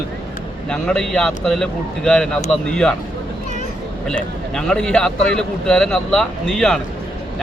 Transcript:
ഞങ്ങളുടെ ഈ യാത്രയിലെ കൂട്ടുകാരൻ അല്ല നീയാണ്, അല്ലേ? ഞങ്ങളുടെ ഈ യാത്രയിലെ കൂട്ടുകാരൻ അല്ല നീയാണ്.